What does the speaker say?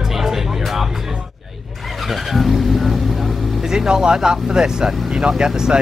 TT, but your arms are just shaking. Is it not like that for this then? Do you not get the same?